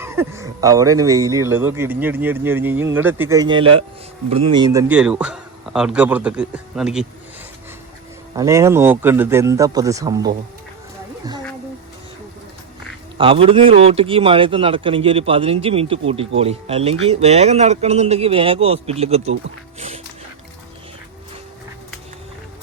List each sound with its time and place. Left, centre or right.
0.0 s a man's voice: centre
8.4 s speech: centre
13.1 s a man's voice: centre